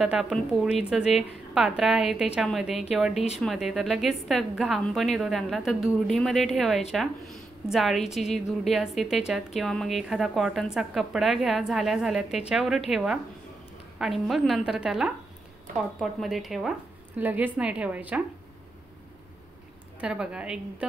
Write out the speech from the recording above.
आता आपण पोळीचं जे पात्र आहे त्याच्यामध्ये किंवा डिशमध्ये, तर लगेच त्या घाम पण येतो त्यांना, तर दुरडीमध्ये ठेवायच्या, जाळीची जी दुरडी असते त्याच्यात, किंवा मग एखादा कॉटनचा कपडा घ्या, झाल्या झाल्या त्याच्यावर ठेवा आणि मग नंतर त्याला हॉटपॉटमध्ये ठेवा, लगेच नाही ठेवायच्या. तर बघा एकदम.